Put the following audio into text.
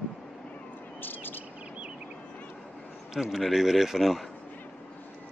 I'm going to leave it here for now.